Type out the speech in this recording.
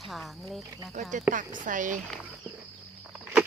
ถางเล็กนะคะ ก็จะตักใส่